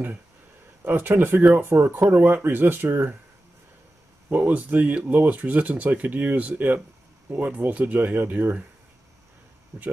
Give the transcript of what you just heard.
I was trying to figure out for a quarter watt resistor what was the lowest resistance I could use at what voltage I had here, which